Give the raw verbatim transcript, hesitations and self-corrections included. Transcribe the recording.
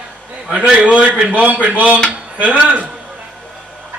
อะไรเอ้ยเป็นบองเป็นบองเออ